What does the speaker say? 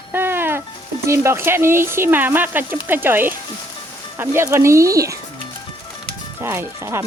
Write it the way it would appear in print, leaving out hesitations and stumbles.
คนจีนบอกแค่นี้ขี้หมามากกระจุบกระจ่อย ทำเยอะกว่านี้ ใช่เขาทำ